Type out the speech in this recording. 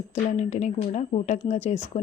శక్తులన్నింటినీ కూడా కూటంగా చేసుకొని.